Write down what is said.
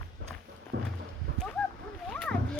Baba, bu ne ağacı?